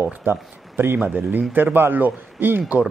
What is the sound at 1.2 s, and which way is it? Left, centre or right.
Speech, right.